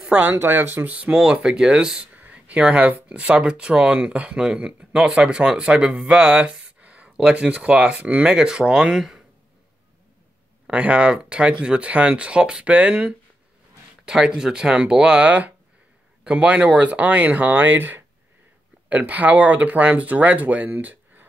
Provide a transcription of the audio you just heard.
Front, I have some smaller figures. Here I have Cybertron, no, not Cybertron, Cyberverse Legends Class Megatron. I have Titans Return Topspin, Titans Return Blur, Combiner Wars Ironhide, and Power of the Primes Dreadwind.